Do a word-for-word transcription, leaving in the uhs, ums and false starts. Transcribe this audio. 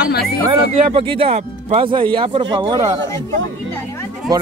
Bueno, tía Paquita, pasa ya, por favor. A... Por